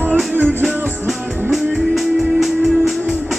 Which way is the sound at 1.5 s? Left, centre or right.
Centre.